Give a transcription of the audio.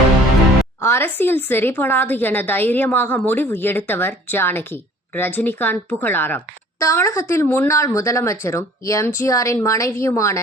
அரசியல் சரிபடாது என தைரியமாக முடிவு எடுத்தவர் ஜானகி. ரஜினிகாந்த் புகழாரம். தமிழகத்தில் முன்னாள் முதலமைச்சரும் எம்ஜிஆரின் மனைவியுமான